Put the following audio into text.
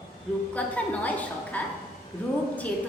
রূপকথা নয় সখা, রূপ চেতনা।